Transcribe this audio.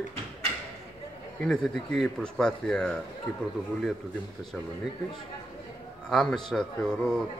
Είναι θετική η προσπάθεια και η πρωτοβουλία του Δήμου Θεσσαλονίκης. Άμεσα θεωρώ.